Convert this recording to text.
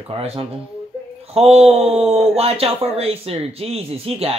Car or something. Oh, watch out for Racer. Jesus, he got